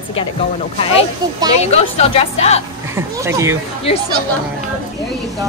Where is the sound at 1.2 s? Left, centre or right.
Centre.